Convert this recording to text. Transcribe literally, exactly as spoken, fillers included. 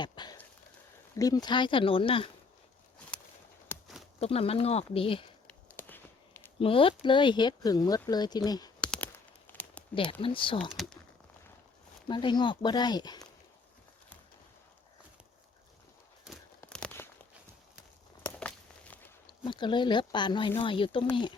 บ ริมชายถนนน่ะ ตรงนั้นมันงอกดี เมดเลยเฮ็ดผึ่งเมดเลยทีนี้ แดดมันส่อง มันเลยงอกบ่ได้ มันก็เลยเหลือป่าน้อยๆอยู่ตรงนี้